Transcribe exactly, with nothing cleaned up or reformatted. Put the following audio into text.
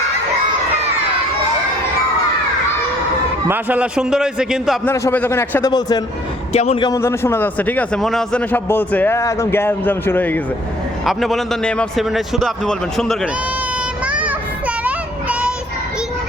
মাশাল্লাহ, সুন্দর হয়েছে। কিন্তু আপনারা সবাই যখন একসাথে বলছেন, কেমন কেমন যেন শোনা যাচ্ছে, ঠিক আছে? মনে হচ্ছে না সব বলছে, একদম গ্যাম জ্যাম শুরু হয়ে গেছে। আপনি বলেন তো name of seven days, শুধু আপনি বলবেন সুন্দর করে। Name of seven days.